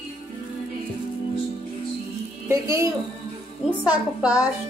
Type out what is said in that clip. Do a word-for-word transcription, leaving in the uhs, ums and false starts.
Peguei um saco plástico.